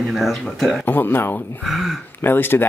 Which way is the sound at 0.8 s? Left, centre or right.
Left.